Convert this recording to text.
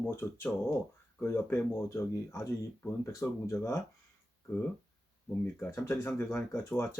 뭐 좋죠. 그 옆에 뭐 저기 아주 이쁜 백설공주가 그 뭡니까 잠자리 상대도 하니까 좋았지.